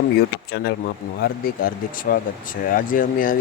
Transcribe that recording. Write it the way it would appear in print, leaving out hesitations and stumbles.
YouTube ચેનલમાં આપનું હાર્દિક હાર્દિક સ્વાગત છે. આજે અમે આવી